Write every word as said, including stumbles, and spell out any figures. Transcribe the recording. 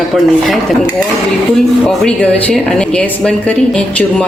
પણ નહીં થાય. ગોળ બિલકુલ ઓગળી ગયો છે અને ગેસ બંધ કરી એ ચૂરમા.